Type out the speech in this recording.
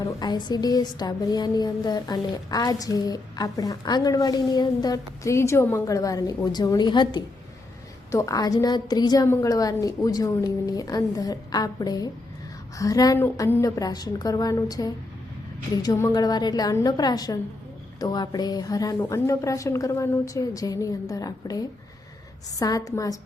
ICDS ટાબરિયાની અંદર અને આજે આપણા આંગણવાડીની અંદર ત્રીજો મંગળવારની ઉજવણી હતી. તો આજના ત્રીજા મંગળવારની ઉજવણીની અંદર આપણે હરાનું અન્નપ્રાશન કરવાનું છે. ત્રીજો મંગળવાર એટલે અન્નપ્રાશન, તો આપણે હરાનું અન્નપ્રાશન કરવાનું છે, જેની અંદર આપણે 7 માસ.